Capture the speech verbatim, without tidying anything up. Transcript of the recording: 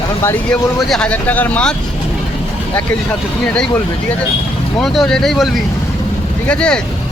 এখন বাড়ি গিয়ে বলবো যে হাজার টাকার মাছ এক কেজি সাতশো, তুমি এটাই বলবে, ঠিক আছে? মনে তো এটাই বলবি, ঠিক আছে?